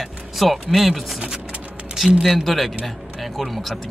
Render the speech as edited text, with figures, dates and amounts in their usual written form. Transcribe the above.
そう、名物、沈殿どら焼きね、これも買ってき